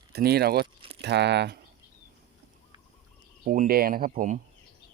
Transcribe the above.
ทีนี้เราก็ทา ปูนแดงนะครับผม